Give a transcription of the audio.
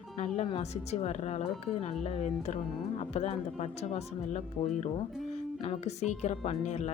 நல்லா மசிச்சு வர்ற அளவுக்கு நல்லா வெந்துடணும். அப்போ தான் அந்த பச்சை வாசம் எல்லாம் போயிடும். நமக்கு சீக்கிரம் பண்ணிடலாம்.